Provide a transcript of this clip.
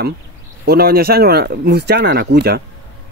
Unaonyeshana msichana anakuja.